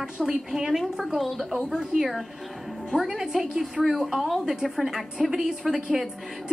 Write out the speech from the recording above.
Actually panning for gold over here. We're going to take you through all the different activities for the kids.